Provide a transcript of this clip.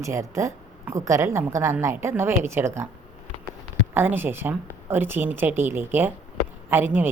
ചേർത്ത് കുക്കറിൽ നമുക്ക് നന്നായിട്ട് ഒന്ന് വേവിച്ചെടുക്കാം. അതിനുശേഷം ഒരു ചീനിച്ചട്ടിയിലേക്ക് അരിഞ്ഞു.